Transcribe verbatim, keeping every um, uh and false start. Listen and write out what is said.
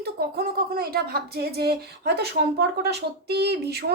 কিন্তু কখনো কখনো এটা ভাবছে যে হয়তো সম্পর্কটা সত্যিই ভীষণ।